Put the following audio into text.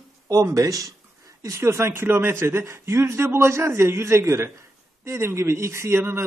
15. İstiyorsan kilometrede. Yüzde bulacağız ya, yüze göre. Dediğim gibi x'i yanına